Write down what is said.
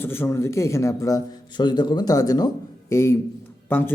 ছোটো সোনামণিদেরকে এখানে আপনারা সহযোগিতা করবেন, তারা যেন এই।